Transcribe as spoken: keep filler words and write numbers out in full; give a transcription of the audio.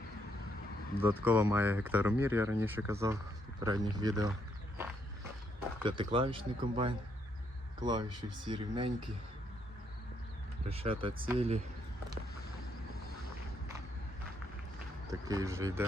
Додатково має гектаромір, я раніше казав в попередніх відео. П'ятиклавішний комбайн. Клавіші всі рівненькі. Решета цілі. Такий вже йде.